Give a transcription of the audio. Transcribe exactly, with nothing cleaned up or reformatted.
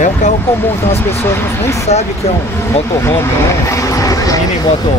É um carro comum, então as pessoas nem sabem que é um motorhome, né? Mini motorhome.